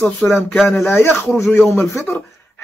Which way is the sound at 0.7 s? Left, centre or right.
Left.